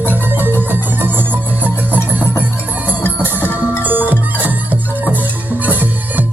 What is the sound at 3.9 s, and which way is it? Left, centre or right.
Music, right.